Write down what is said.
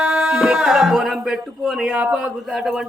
నెత్తిన బోనం పెట్టుకొని ఆపాకు దాటవంటి.